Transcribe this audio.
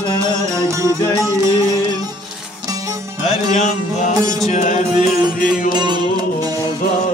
Gideyim. Her yandan çevirdi yolumu.